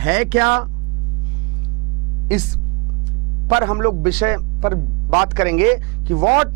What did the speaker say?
है क्या, इस पर हम लोग विषय पर बात करेंगे कि व्हाट